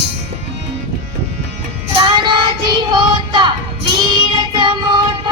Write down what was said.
तानाजी होता वीरच मोठा.